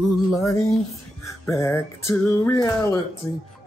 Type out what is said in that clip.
Life, back to reality.